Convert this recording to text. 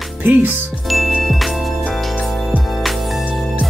Peace.